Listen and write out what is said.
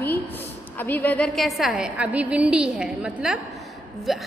अभी वेदर कैसा है? अभी विंडी है, मतलब।